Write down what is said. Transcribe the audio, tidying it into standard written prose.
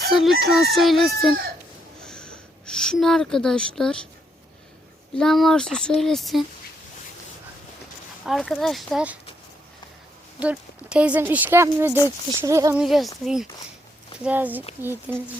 Lütfen söylesin. Şunu arkadaşlar. Bilen varsa söylesin. Arkadaşlar. Dur, teyzem işkembe döktü. Şuraya onu göstereyim. Birazcık yediniz.